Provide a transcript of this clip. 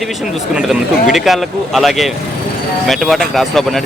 ఈ విషయం చూసుకున్నట్టు మనకు విడికాళ్లకు అలాగే మెట్టబాటం క్రాస్లో పడినట్టు.